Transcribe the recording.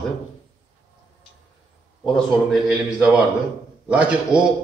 O da sorun değil, elimizde vardı. Lakin o